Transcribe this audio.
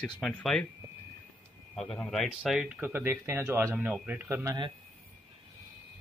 6.5। अगर हम right side का देखते हैं जो आज हमने ऑपरेट करना है।